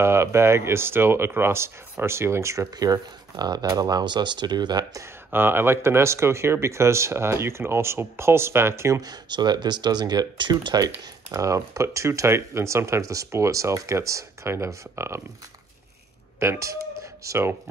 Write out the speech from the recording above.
bag is still across our sealing strip here. That allows us to do that. I like the Nesco here because you can also pulse vacuum so that this doesn't get too tight. Put too tight, then sometimes the spool itself gets kind of bent. So